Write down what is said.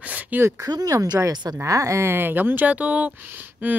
이거 금염좌였었나? 예, 염좌도.